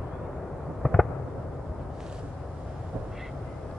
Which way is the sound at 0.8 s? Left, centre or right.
Centre.